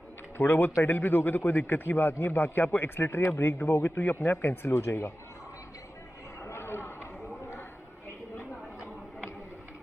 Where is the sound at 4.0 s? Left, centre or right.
Left.